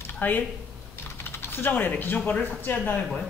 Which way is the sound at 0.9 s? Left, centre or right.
Left.